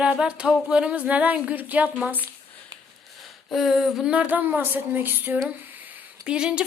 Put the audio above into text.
Beraber tavuklarımız neden gürk yapmaz? Bunlardan bahsetmek istiyorum. Birinci